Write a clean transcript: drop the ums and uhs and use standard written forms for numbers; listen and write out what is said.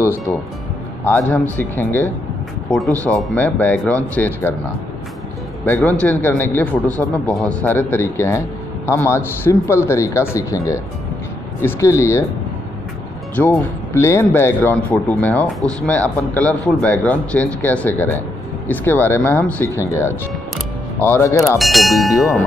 दोस्तों, आज हम सीखेंगे फ़ोटोशॉप में बैकग्राउंड चेंज करना। बैकग्राउंड चेंज करने के लिए फ़ोटोशॉप में बहुत सारे तरीके हैं, हम आज सिंपल तरीका सीखेंगे। इसके लिए जो plane background photo में हो उसमें अपन colourful background change कैसे करें, इसके बारे में हम सीखेंगे आज। और अगर आपको वीडियो।